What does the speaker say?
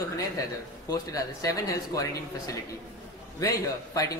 Hunaid Haider, posted at the Seven Hills Quarantine Facility. We're here fighting